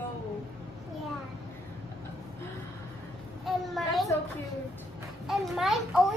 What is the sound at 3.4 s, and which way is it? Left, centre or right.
Speech, centre.